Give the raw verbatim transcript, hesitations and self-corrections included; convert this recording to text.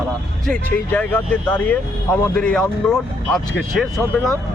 সেই সেই জায়গাতে দাঁড়িয়ে আমাদের এই আন্দোলন আজকে শেষ হবে না।